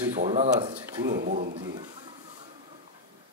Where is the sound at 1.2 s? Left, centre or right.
Right.